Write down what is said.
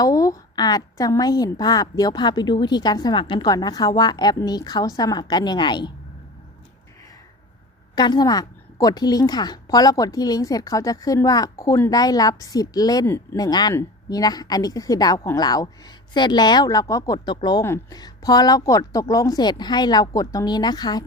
อาจจะไม่เห็นภาพ เดี๋ยวพาไปดูวิธีการสมัครกันก่อนนะคะ ว่าแอปนี้เขาสมัครกันยังไง การสมัครกดที่ลิงก์ค่ะ พอเรากดที่ลิงก์เสร็จเขาจะขึ้นว่าคุณได้รับสิทธิ์เล่น1อันนี่นะ อันนี้ก็คือดาวของเรา เสร็จแล้วเราก็กดตกลง พอเรากดตกลงเสร็จให้เรากดตรงนี้นะคะ